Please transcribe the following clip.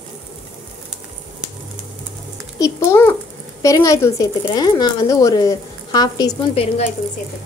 இப்போது பெருங்காயத்தூள் சேர்த்துக்கிறேன். நான் வந்து ஒரு 1/2 டீஸ்பூன் பெருங்காயத்தூள் சேர்த்துக்கிறேன்.